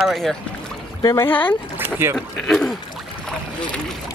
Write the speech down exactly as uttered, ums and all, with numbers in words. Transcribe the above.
Right here. Bear my hand? Yep.